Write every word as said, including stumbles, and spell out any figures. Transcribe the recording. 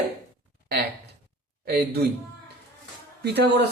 এক, এই দুই। পিথাগোরাস।